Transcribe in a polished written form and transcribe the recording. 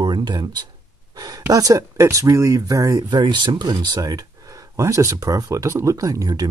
Indents. That's it. It's really very, very simple inside. Why is this a Purflo? It doesn't look like neodymium.